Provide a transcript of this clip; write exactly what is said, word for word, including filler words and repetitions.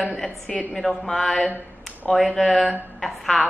Erzählt mir doch mal eure Erfahrungen.